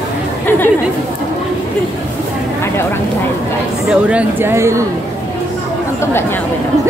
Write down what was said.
Ada orang jahil, guys. Ada orang jahil. Untung nggak nyawer.